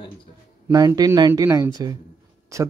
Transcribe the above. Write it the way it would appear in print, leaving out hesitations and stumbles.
1999 से।